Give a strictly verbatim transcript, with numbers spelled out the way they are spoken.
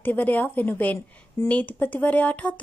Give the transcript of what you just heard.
වරයා වෙනුවෙන් නීතිපතිවරයාට.